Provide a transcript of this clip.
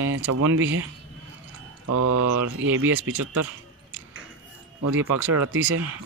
54 भी है और ये ABS 75 और ये पाकसर 38 है।